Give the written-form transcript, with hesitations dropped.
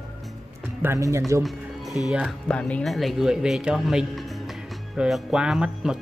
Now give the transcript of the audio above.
Bạn mình nhận dùm thì bạn mình lại gửi về cho mình. Rồi qua mất một.